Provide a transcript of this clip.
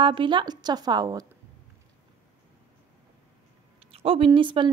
قابله للتفاوض. وبالنسبة.